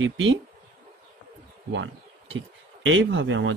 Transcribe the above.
3p1। ঠিক এইভাবে আমাদের।